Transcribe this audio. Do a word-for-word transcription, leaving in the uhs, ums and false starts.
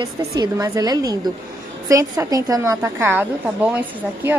Esse tecido, mas ele é lindo. cento e setenta no atacado, tá bom? Esses aqui, ó.